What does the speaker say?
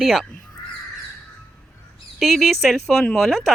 TV, cellphone மூலம்.